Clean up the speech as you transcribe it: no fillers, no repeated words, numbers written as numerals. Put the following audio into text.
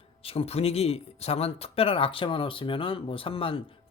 지금 분위기상은 특별한 악재만 없으면은 뭐 3만